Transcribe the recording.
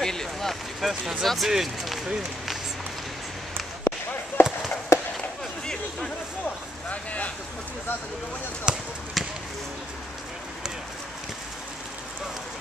Забили.